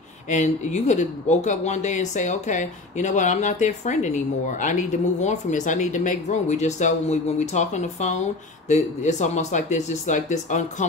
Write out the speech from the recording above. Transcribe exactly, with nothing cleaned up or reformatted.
And you could have woke up one day and say, okay, you know what? I'm not their friend anymore. I need to move on from this. I need to make room. We just saw when we when we talk on the phone, the, it's almost like there's just like this uncomfortable.